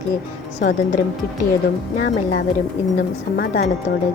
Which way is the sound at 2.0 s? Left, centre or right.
Left.